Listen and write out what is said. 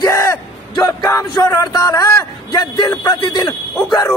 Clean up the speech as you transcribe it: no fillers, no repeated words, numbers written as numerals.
ये जो काम छोड़ हड़ताल है, ये दिन प्रतिदिन उग्र।